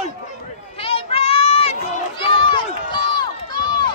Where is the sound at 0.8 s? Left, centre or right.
Centre.